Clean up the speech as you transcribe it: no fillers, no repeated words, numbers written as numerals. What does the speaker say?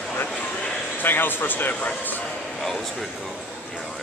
Tang, how was first day of practice? Oh, it was pretty cool. You know,